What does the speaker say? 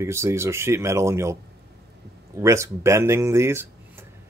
Because these are sheet metal and you'll risk bending these.